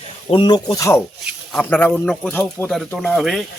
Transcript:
অন্য কোথাও আপনারা অন্য কোথাও প্রতারিত না হয়ে।